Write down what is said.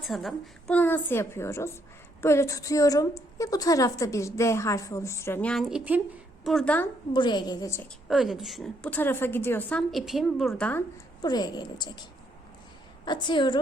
Atalım. Bunu nasıl yapıyoruz? Böyle tutuyorum ve bu tarafta bir D harfi oluşturuyorum. Yani ipim buradan buraya gelecek. Öyle düşünün. Bu tarafa gidiyorsam ipim buradan buraya gelecek. Atıyorum.